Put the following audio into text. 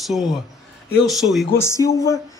Eu sou Igor Silva.